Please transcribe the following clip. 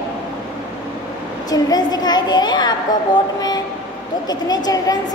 Children's दिखाई दे रहे हैं आपको बोट में? तो कितने चिल्ड्रंस?